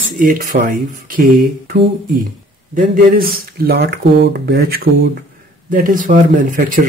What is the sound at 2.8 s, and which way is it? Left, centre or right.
Speech, right.